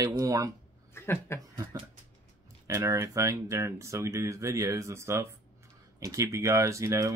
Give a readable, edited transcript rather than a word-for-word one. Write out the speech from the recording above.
Warm and everything during, so we do these videos and stuff and keep you guys, you know,